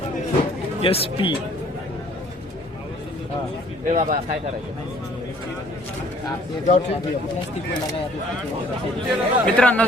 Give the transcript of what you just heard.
SP. ए बाबा, काय करायचं? मित्रांनो.